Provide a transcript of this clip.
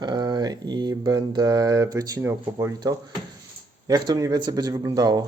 i będę wycinał powoli to. Jak to mniej więcej będzie wyglądało?